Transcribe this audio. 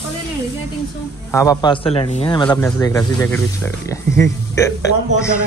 हाँ पापा वास्ते लेनी है, मैं तो अपने से देख रहा था जैकेट भी अच्छी लग रही है।